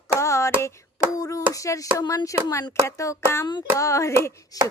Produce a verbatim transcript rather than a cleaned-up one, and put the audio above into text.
করে, পুরুষের সমান সমান খ্যাত কাম করে।